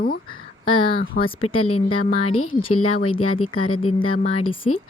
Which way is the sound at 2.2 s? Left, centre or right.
Left.